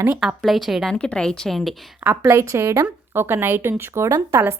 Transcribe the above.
Apply చేయడానికి try చేయండి. Apply చేయడం, ఒక నైట్ ఉంచుకోవడం, తల.